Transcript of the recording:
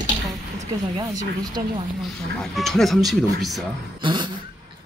어떻게 자기야? 집에 노숙자인 좀 아닌 것 같아. 아, 이거 1000에 30이 너무 비싸.